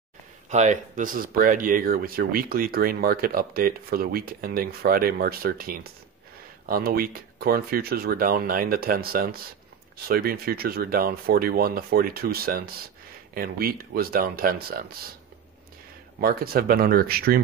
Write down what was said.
Hi, this is Brad Yeager with your weekly grain market update for the week ending Friday, March 13th. On the week, corn futures were down 9 to 10 cents, soybean futures were down 41 to 42 cents, and wheat was down 10 cents. Markets have been under extreme